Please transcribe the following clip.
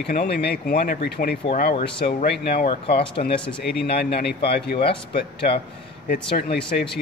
We can only make one every 24 hours, so right now our cost on this is $89.95 US, but it certainly saves you.